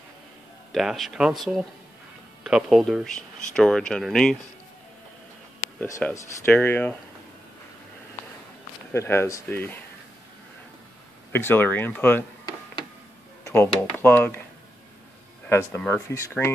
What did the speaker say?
Dash console, cup holders, storage underneath. This has a stereo. It has the auxiliary input, 12-volt plug, has the Murphy screen.